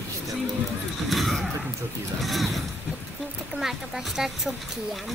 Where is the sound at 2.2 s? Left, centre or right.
Centre.